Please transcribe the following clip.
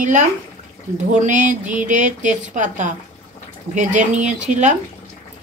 নিলাম ধনে জিরে তেজপাতা ভেজে নিয়েছিলাম।